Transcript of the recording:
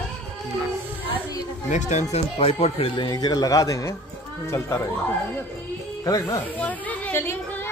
Next time से हम tripod खरीद लेंगे, एक जगह लगा देंगे, चलता रहेगा। करेक्ट ना? चलिए।